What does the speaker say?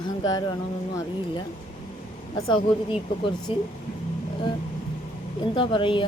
അഹങ്കാരമാണോ എന്നൊന്നും അറിയില്ല. ആ സഹോദരി ഇപ്പോൾ കുറച്ച് എന്താ പറയുക.